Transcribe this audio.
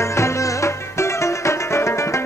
(no speech)